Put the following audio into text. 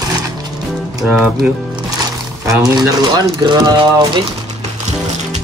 Grabe oh. Daming laruan, grabe.